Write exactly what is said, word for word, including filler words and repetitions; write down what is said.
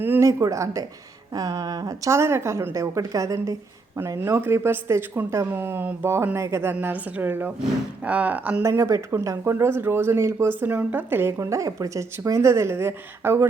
కూడా అంటే చాలా రకాలు ఉంటాయి, ఒకటి కాదండి. మనం ఎన్నో క్రీపర్స్ తెచ్చుకుంటాము, బాగున్నాయి కదా నర్సరీలో, అందంగా పెట్టుకుంటాం. కొన్ని రోజులు రోజు నీళ్ళు పోస్తూనే ఉంటాం, తెలియకుండా ఎప్పుడు చచ్చిపోయిందో తెలియదు. అవి కూడా.